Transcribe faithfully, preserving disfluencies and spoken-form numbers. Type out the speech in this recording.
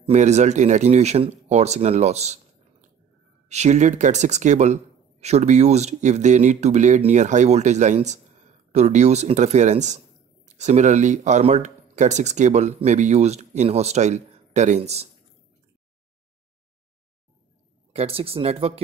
may result in attenuation or signal loss. Shielded Cat six cable should be used if they need to be laid near high voltage lines to reduce interference. Similarly, armored Cat six cable may be used in hostile terrains. Cat six network